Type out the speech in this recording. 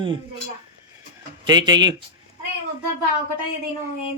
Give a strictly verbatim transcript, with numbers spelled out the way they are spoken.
చెయ్యి చెయ్యి. అరే వద్దబ్బా, ఒకటే తిను. ఏం.